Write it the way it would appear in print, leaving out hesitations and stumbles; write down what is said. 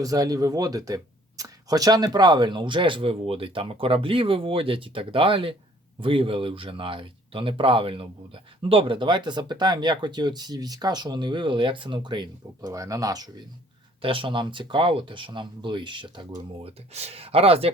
Взагалі виводити. Хоча неправильно, вже ж виводить, там і кораблі виводять і так далі. Вивели вже навіть, то неправильно буде. Ну добре, давайте запитаємо, як оці війська, що вони вивели, як це на Україну повпливає, на нашу війну. Те, що нам цікаво, те, що нам ближче, так би мовити. Гаразд.